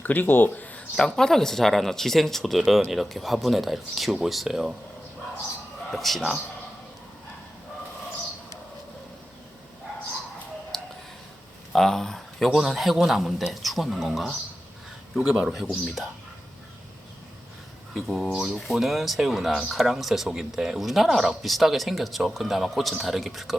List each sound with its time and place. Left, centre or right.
0.0 s speech: left
0.9 s speech: centre
5.9 s speech: centre
10.7 s a sound: centre
11.7 s speech: centre
15.4 s speech: centre
17.9 s speech: centre